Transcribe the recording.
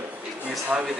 이 사업에.